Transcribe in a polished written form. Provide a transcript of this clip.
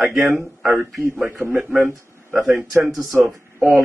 Again, I repeat my commitment that I intend to serve all.